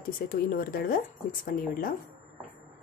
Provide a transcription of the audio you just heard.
சேர்த்து இன்னும் ஒரு தடவை மிக்ஸ் பண்ணி விடலாம்.